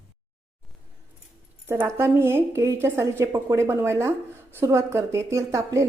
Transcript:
तर आता मी हे केळीच्या सालीचे पकोडे बनवायला सुरुवात करते. तेल तापलेलं.